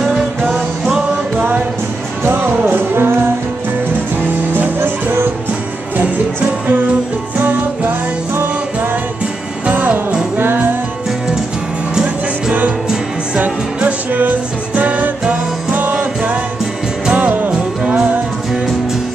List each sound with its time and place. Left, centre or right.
0.6 s music: centre
2.2 s music: right
5.9 s music: right
9.7 s music: right
13.4 s music: right
17.5 s music: centre